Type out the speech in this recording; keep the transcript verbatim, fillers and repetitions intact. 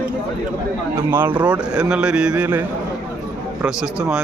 ഇത് mall road എന്നുള്ള രീതിയിൽ പ്രശസ്തമായ.